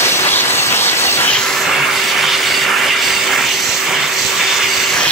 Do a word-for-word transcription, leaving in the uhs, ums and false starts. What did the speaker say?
(no speech)